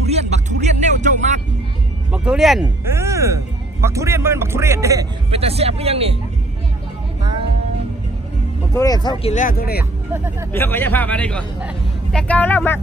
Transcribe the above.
ทุเรียน บักทุเรียนแนวเจ้ามัก บักทุเรียน เออ บักทุเรียน บ่แม่นบักทุเรศเด้ เป็นตาแซ่บคือหยังนี่ บักทุเรศเขากินแล้วทุเรศ เดี๋ยวก่อนจะพามาได้ก่อน แต่เก่าเรามัก